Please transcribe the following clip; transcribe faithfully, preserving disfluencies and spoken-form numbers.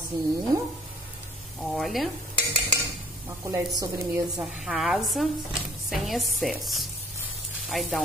Olha, uma colher de sobremesa rasa, sem excesso. Aí dá